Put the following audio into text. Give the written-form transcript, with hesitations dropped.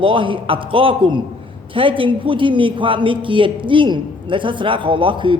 الله أتقاكم แท้จริงผู้ที่มีความมีเกียรติยิ่งในทัศนะของอัลลอฮ์คือ